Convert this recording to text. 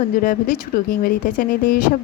বন্ধুরা, village cooking বাড়িতে চ্যানেলে সব।